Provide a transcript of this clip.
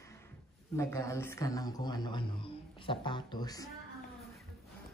Nag-aalis ka ng kung ano-ano. Sapatos.